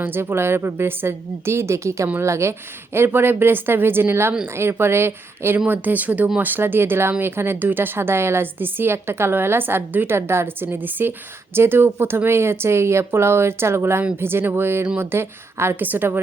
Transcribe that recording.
যে পোলাওয়ের উপর ব্রেস্তা দিই, দেখি কেমন লাগে। এরপরে ব্রেস্তা ভেজে নিলাম। এরপরে এর মধ্যে শুধু মশলা দিয়ে দিলাম। এখানে দুইটা সাদা এলাচ দিছি, একটা কালো এলাচ আর দুইটা দারচিনি দিছি। যেহেতু প্রথমেই হচ্ছে পোলাওয়ের চালগুলো আমি ভেজে নেবো এর মধ্যে, আর কিছুটা।